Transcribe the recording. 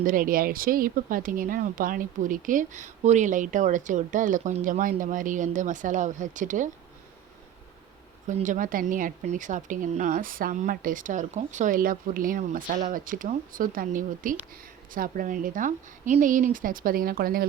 வந்து ரெடி ஆயிடுச்சு. இப்போ பார்த்திங்கன்னா நம்ம பானிபூரிக்கு பூரியை லைட்டாக உடச்சி விட்டு அதில் கொஞ்சமாக இந்த மாதிரி வந்து மசாலா வச்சுட்டு கொஞ்சமாக தண்ணி ஆட் பண்ணி சாப்பிட்டிங்கன்னா செம்ம டேஸ்ட்டாக இருக்கும். ஸோ எல்லா பூரிலையும் நம்ம மசாலா வச்சுட்டோம். ஸோ தண்ணி ஊற்றி சாப்பிட வேண்டியதான். இந்த ஈவினிங் ஸ்நாக்ஸ் பார்த்திங்கன்னா குழந்தைங்களுக்கு.